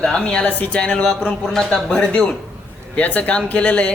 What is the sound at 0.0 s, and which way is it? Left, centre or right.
Speech, centre.